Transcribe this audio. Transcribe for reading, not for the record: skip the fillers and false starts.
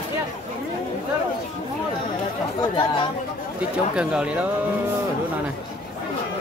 Coob coob kawg nkaus li lub no na.